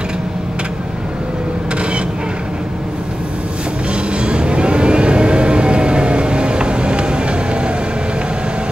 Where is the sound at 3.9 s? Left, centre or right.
Right.